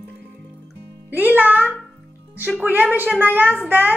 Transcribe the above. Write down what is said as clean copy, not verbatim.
Lila! Szykujemy się na jazdę!